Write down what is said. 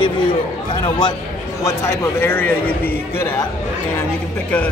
Give you kind of what type of area you'd be good at, and you can pick a